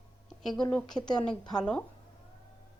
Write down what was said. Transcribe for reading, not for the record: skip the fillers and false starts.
এগুলো খেতে অনেক ভালো।